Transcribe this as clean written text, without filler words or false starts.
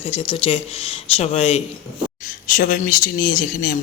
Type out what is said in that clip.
যেত যে সবাই সবাই মিষ্টি নিয়ে যেখানে।